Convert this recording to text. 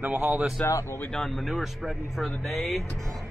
Then we'll haul this out and we'll be done manure spreading for the day.